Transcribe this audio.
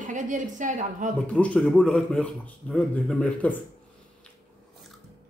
الحاجات دي اللي بتساعد على الهضم. ما تبطلوش تجيبوه لغاية ما يخلص، لغاية لما يختفي.